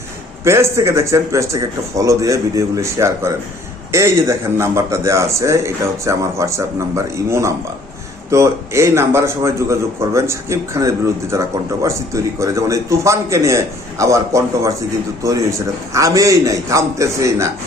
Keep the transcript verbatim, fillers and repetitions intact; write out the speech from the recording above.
Page থেকে দেখছেন, পেজটাকে একটা ফলো দিয়ে ভিডিওগুলো শেয়ার করেন। এই যে দেখেন নাম্বারটা দেওয়া আছে, এটা হচ্ছে আমার WhatsApp number, imo number. তো এই নাম্বারে সবাই যোগাযোগ করবেন। শাকিব খানের বিরুদ্ধে যারা কন্ট্রোভার্সি তৈরি করে, যেমন এই তুফানকে নিয়ে আবার কন্ট্রোভার্সি কিন্তু তৈরি হয়েছে, এটা থামেই নাই, থামতেছেই না।